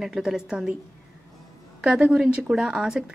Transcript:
తెలుస్తోంది. కథ గురించి కూడా ఆసక్తి.